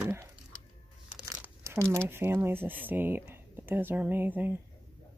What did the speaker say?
From my family's estate, but those are amazing.